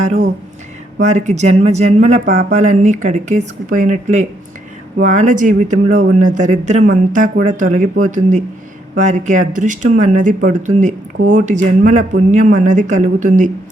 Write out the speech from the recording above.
వారికి జన్మ జన్మల పాపాలన్నీ కడికేసుకుపోయినట్లే. వాళ్ళ జీవితంలో ఉన్న దరిద్రం అంతా కూడా తొలగిపోతుంది. వారికి అదృష్టం అన్నది పడుతుంది. కోటి జన్మల పుణ్యం అన్నది కలుగుతుంది.